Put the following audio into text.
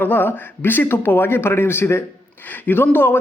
ಬಿಸಿ ತುಪ್ಪವಾಗಿ ಪರಿಣಮಿಸಿದೆ. ಇದೊಂದು ಅವಧಿ.